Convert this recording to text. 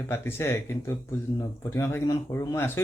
পাতিছে, কিন্তু প্ৰতিমা ভাগ ইমান সৰু, মই আচৰিত।